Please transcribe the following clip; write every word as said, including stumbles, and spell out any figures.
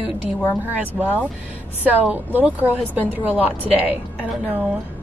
Deworm her as well. So little girl has been through a lot today. I don't know.